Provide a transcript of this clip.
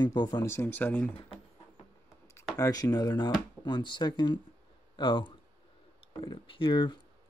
Think both are on the same setting. Actually, no, they're not. 1 second. Oh, right up here.